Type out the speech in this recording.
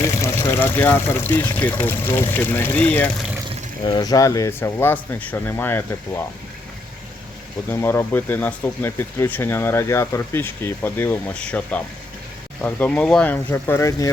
Звісно, що радіатор пічки тут зовсім не гріє. Жаліється власник, що немає тепла. Будемо робити наступне підключення на радіатор пічки і подивимося, що там. Так, домиваємо вже передній.